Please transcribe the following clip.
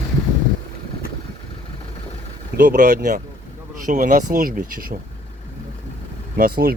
Доброго дня. Що ви на службі чи що? На службі.